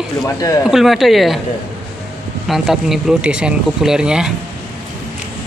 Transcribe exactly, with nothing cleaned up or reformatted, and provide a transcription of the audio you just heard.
Belum ada. Belum ada ya? Ada. Mantap ini bro desain kubulernya.